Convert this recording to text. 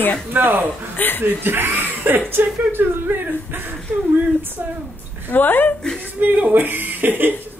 No, Jacob just made a weird sound. What? He just made a weird.